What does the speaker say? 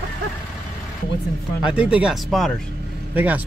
What's in front of I think they got spotters. They got.